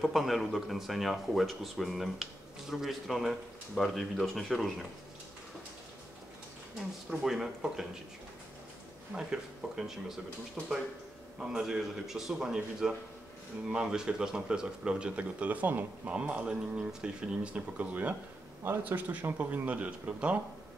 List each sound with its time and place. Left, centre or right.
0.0 s speech: centre
7.1 s speech: centre
9.1 s speech: centre